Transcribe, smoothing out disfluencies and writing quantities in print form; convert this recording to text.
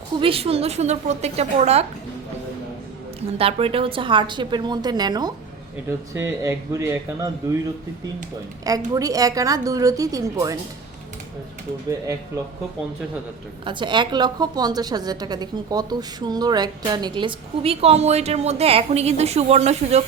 খুবই সুন্দর সুন্দর প্রত্যেকটা প্রোডাক্ট। তারপর এটা হচ্ছে হার্ট শেপের মধ্যে ন্যানো। এটা হচ্ছে 1 ভরি 1 আনা 2 রত্তি 3 পয়েন্ট। 1 ভরি 1 আনা 2 রতি 3 পয়েন্ট। পড়বে 1,50,000 টাকা। আচ্ছা, 1,50,000 টাকা। দেখুন কত সুন্দর একটা নেকলেস, খুবই কম ওয়েটের মধ্যে। এখনই কিন্তু সুবর্ণ সুযোগ।